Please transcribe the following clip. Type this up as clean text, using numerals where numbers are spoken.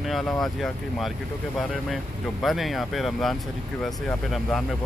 वाला हूँ आज यहाँ की मार्केटों के बारे में जो बंद है यहाँ पे रमज़ान शरीफ की वजह से। यहाँ पे रमज़ान में बहुत।